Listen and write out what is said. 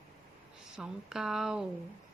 29